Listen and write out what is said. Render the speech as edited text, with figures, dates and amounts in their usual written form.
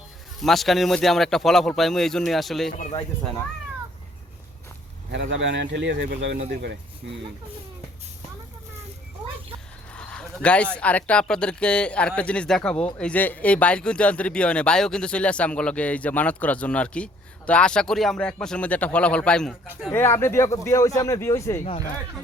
মাসখানির মধ্যে আমরা একটা ফলাফল পাইমু, এই জন্যই আসলে। আবার যাইতে চায় না, হেরা যাবে ঠেলিয়ে এবার যাবে নদীর পরে। গাইস, আরেকটা আপনাদেরকে আরেকটা জিনিস দেখাবো। এই যে এই বাইর কিন্তু আমাদের বিয়ে হয় না, বাইও কিন্তু চলে আসে আমগুলোকে এই যে মানত করার জন্য আর কি। তো আশা করি আমরা এক মাসের মধ্যে একটা ফলাফল পাইমু। এ আপনি বিয়ে হয়েছে? আপনার বিয়ে হয়েছে?